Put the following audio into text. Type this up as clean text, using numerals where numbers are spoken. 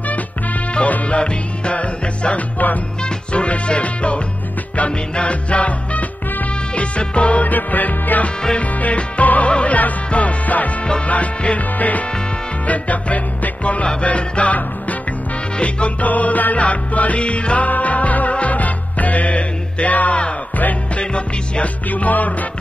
Por la vida de San Juan, su receptor camina ya y se pone frente a frente con las cosas, con la gente, frente a frente con la verdad y con toda la actualidad. Frente a frente, noticias y humor.